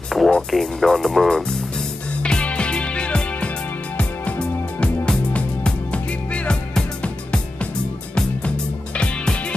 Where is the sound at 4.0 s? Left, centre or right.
Centre.